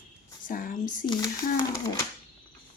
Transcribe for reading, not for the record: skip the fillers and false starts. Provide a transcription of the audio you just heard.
3 4 5 6